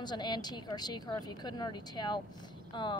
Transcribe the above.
An antique RC car, if you couldn't already tell.